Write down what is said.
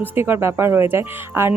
অস্বস্তিকর ব্যাপার হয়ে যায়। আর।